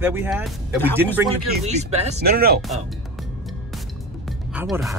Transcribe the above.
That we had, that we didn't bring you keys. Least best? No, no, no. Oh. I would have